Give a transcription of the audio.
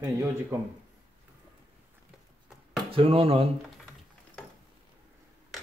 요 지금 전원은.